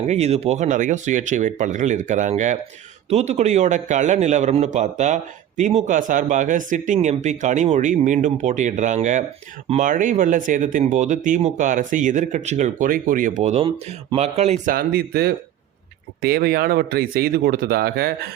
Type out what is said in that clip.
இது போக நிறைய சுயேட்சை வேட்பாளர்கள் இருக்கிறாங்க. தூத்துக்குடியோட கள நிலவரம்னு பார்த்தா திமுக சார்பாக சிட்டிங் எம்பி கனிமொழி மீண்டும் போட்டியிடுறாங்க. மழை வெள்ள சேதத்தின் போது திமுக அரசை எதிர்க்கட்சிகள் குறை கூறிய போதும் மக்களை சந்தித்து தேவையானவற்றை செய்து கொடுத்ததாக